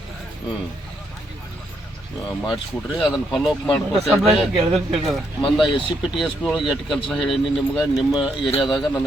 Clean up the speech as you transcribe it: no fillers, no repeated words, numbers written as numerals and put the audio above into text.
ಮಾಡಿಸ್ಕೊಡ್ರಿ. ಅದನ್ನ follow up ಮಾಡ್ಕೊತೇವೆ. ಮಂದ SCP TSP ಒಳಗೆ ಎಷ್ಟು ಕೆಲಸ ಹೇಳೀನಿ ನಿಮ್ಗೆ, ನಿಮ್ಮ ಏರಿಯಾದಾಗ. ನನಗೆ.